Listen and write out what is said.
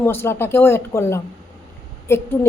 মশলাটাকেও add করলাম। একটু।